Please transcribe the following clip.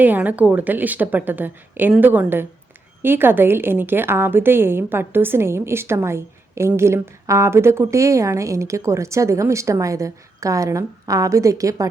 യാണ് കൂടുതൽ ഇഷ്ടപ്പെട്ടത്? എന്തുകൊണ്ട്? ഈ കഥയിൽ എനിക്ക് ആബിദയെയും പട്ടൂസിനെയും ഇഷ്ടമായി. എങ്കിലും ആബിദക്കുട്ടിയെയാണ് എനിക്ക് കുറച്ചധികം ഇഷ്ടമായത്. കാരണം ആബിദയ്ക്ക്.